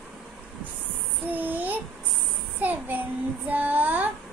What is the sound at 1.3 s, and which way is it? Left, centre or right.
Child singing, right.